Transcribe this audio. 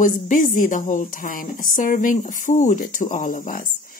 Was busy the whole time serving food to all of us.